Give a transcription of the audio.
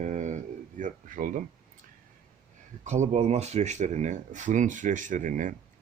Yapmış oldum. Kalıp alma süreçlerini, fırın süreçlerini,